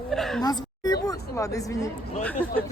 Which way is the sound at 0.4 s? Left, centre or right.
Centre.